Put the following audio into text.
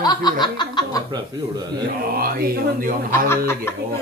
Som gjorde det. Det var flere som gjorde det, eller? Ja, jeg og Jan Helge og.